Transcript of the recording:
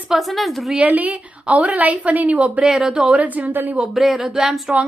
Person is really, ಅವರ ಲೈಫಲ್ಲಿ ನೀವು ಒಬ್ಬರೇ ಇರೋದು, ಅವರ ಜೀವನದಲ್ಲಿ ನೀವು ಒಬ್ಬರೇ ಇರೋದು. I am strong.